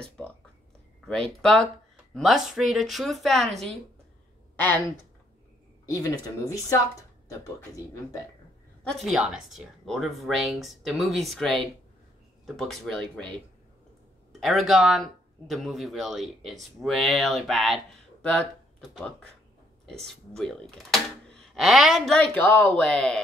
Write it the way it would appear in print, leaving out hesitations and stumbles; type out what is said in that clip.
Book. Great book, must read, a true fantasy, and even if the movie sucked, the book is even better. Let's be honest here. Lord of the Rings, the movie's great, the book's really great. Eragon, the movie really is really bad, but the book is really good. And like always,